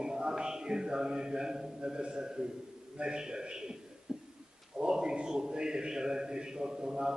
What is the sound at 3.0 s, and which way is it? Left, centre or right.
A man's voice, right.